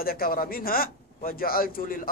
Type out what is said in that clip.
ذكر منها وجعلت.